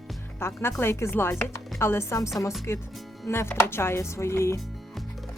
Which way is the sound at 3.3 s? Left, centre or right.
Left.